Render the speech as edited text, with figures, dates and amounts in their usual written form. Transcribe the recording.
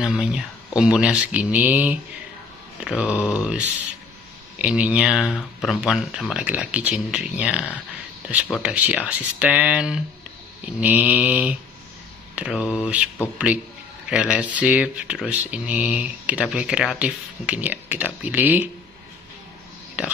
Namanya, umurnya segini, terus ininya perempuan sama laki-laki gendernya, terus produksi asisten ini, terus public relationship, terus ini kita pilih kreatif mungkin ya, kita pilih, kita.